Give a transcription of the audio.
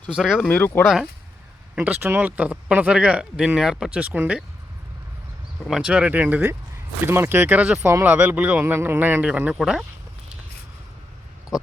చూసారు కదా, మీరు కూడా ఇంట్రెస్ట్ ఉన్న వాళ్ళు తప్పనిసరిగా దీన్ని ఏర్పాటు చేసుకోండి. ఒక మంచి వెరైటీ అండి ఇది. ఇది మన కేకే రాజా ఫామ్లో అవైలబుల్గా ఉన్నాయండి ఇవన్నీ కూడా.